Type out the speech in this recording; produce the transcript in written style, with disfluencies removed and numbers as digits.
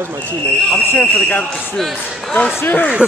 That's my teammate. I'm cheering for the guy with the shoes. Go shoes!